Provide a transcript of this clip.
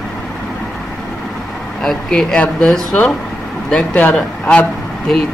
K F Deshwar, doctor Abdul.